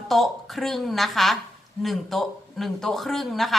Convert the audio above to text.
โต๊ะครึ่งนะคะ1โต๊ะ1โต๊ะครึ่งนะคะ